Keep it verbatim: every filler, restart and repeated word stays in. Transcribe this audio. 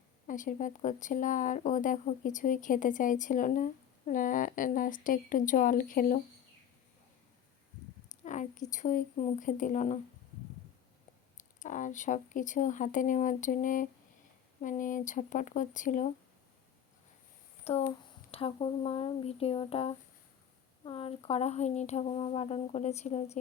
আশীর্বাদ করছিল। আর ও দেখো কিছুই খেতে চাইছিল না, লাস্টে একটু জল খেলো, আর কিছুই মুখে দিল না। আর সব কিছু হাতে নেওয়ার জন্যে মানে ছটফট করছিল। তো ঠাকুরমার ভিডিওটা আর করা হয়নি, ঠাকুমা বারণ করেছিল যে।